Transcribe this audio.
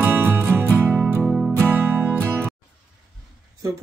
So.